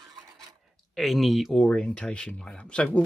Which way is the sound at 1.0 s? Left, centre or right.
Centre.